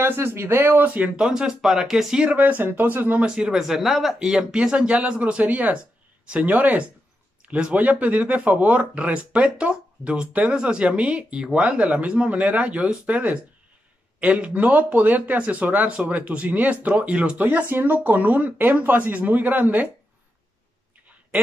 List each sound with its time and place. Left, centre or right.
0.0 s speech: right
3.3 s speech: centre; by 19.9 s right